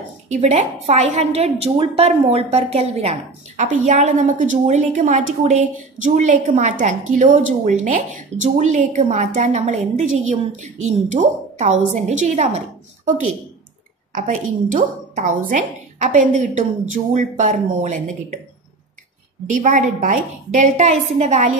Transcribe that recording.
ഇവിടെ 500 joule per mole per kelvin ആണ്. അപ്പൊ ഇയാളെ നമുക്ക് ജൂളിലേക്ക് മാറ്റിക്കൂടെ? ജൂളിലേക്ക് മാറ്റാൻ, കിലോ ജൂളിനെ ജൂളിലേക്ക് മാറ്റാൻ നമ്മൾ എന്ത് ചെയ്യും? ഇൻറ്റു 1000 ചെയ്താൽ മതി. ഓക്കെ, അപ്പൊ ഇൻറ്റു 1000, അപ്പൊ എന്ത് കിട്ടും? Joule per mole എന്ന് കിട്ടും. Divided by delta എസിന്റെ വാല്യൂ.